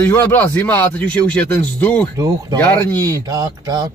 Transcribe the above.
Když ona byla zima a teď už je ten vzduch, no. Jarní. Tak.